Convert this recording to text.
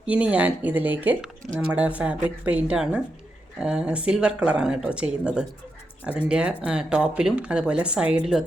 ഇനി ഞാൻ ഇതിലേക്ക് നമ്മുടെ ഫാബ്രിക് പെയിൻറ്റാണ്, സിൽവർ കളറാണ് കേട്ടോ ചെയ്യുന്നത്. അതിന്റെ ടോപ്പിലും അതുപോലെ സൈഡിലും.